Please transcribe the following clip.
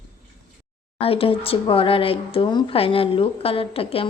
আর এটা হচ্ছে বড়ার একদম ফাইনাল লুক। কালারটা কেমন।